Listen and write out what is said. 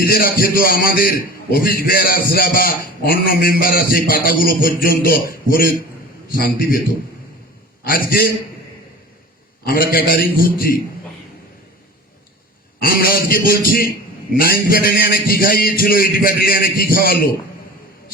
নিজেরা খেত, আমাদের অফিস বেয়ারার্সরা বা অন্য মেম্বাররা সেই পাতাগুলো পর্যন্ত পরে শান্তি পেত। আজকে আমরা ক্যাটারিং খুঁজছি। আমরা আজকে বলছি 9th ব্যাটালিয়নে কি খাইয়েছিল, 8 ব্যাটালিয়নে কি খাওয়ালো।